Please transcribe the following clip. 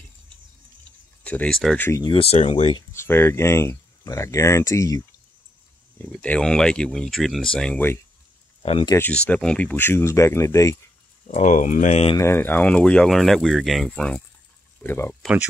Till they start treating you a certain way, it's fair game. But I guarantee you, they don't like it when you treat them the same way. I didn't catch you step on people's shoes back in the day. Oh, man, I don't know where y'all learned that weird game from. But if I punch you